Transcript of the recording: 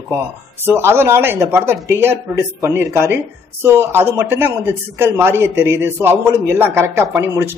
இருக்கும். ஸோ அதனால இந்த படத்தை டிஆர் ப்ரொடியூஸ் பண்ணியிருக்காரு. ஸோ அது மட்டும்தான் கொஞ்சம் சிக்கல் மாதிரியே தெரியுது. ஸோ அவங்களும் எல்லாம் கரெக்டாக பண்ணி முடிச்சுட்டு.